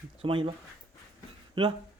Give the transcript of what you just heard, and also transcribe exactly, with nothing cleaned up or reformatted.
소망 일로 와. 일로 와.